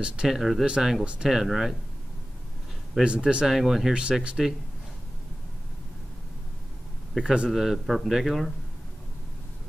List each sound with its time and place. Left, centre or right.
0.0 s speech: centre
0.4 s a man's voice: centre
0.7 s speech: centre
3.0 s speech: centre
3.4 s a man's voice: centre
7.2 s a man's voice: centre